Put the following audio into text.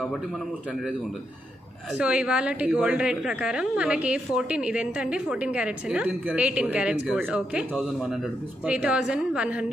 కాబట్టి మనము స్టాండర్డైజ్ ఉంటుంది. సో ఇవాళ గోల్డ్ రేట్ ప్రకారం మనకి 14, ఇది ఎంత అండి? 14 carats? 18 carats gold, okay. ₹3,100. 3100.